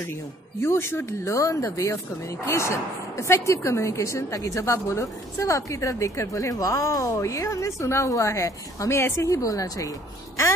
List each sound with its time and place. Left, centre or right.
0.6 s a woman's voice: left